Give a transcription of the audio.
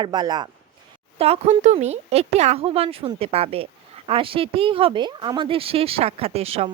কারবালা। তখন তুমি একটি আহ্বান শুনতে পাবে, আর সেটিই হবে আমাদের শেষ সাক্ষাতের সময়।